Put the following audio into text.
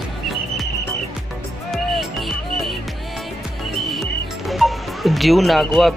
Diu Nagwa.